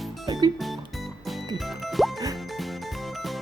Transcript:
아이고 이뻐.